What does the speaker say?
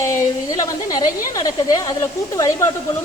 இதில் வந்து நிறைய நடக்குது. அதில் கூட்டு வழிபாட்டு குழு.